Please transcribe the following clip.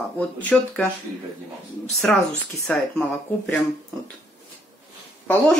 Вот четко сразу скисает молоко, прям вот. Положим.